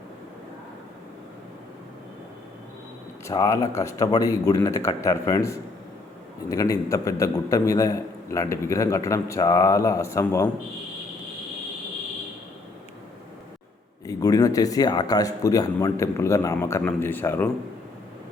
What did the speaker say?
చాలా కష్టపడి ఈ గుడిని అయితే కట్టారు ఫ్రెండ్స్. ఎందుకంటే ఇంత పెద్ద గుట్ట మీద ఇలాంటి విగ్రహం కట్టడం చాలా అసంభవం. ఈ గుడిని వచ్చేసి ఆకాష్పురి హనుమాన్ టెంపుల్గా నామకరణం చేశారు.